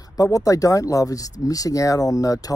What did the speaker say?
But what they don't love is missing out on time.